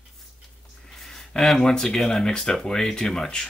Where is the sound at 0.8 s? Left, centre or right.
Centre.